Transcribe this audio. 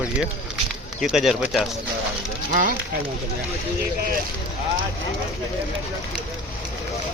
છે 1050. હા, કાંઈ વાંધો નહીં.